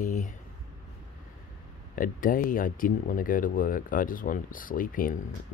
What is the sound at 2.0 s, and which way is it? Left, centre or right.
Speech, left.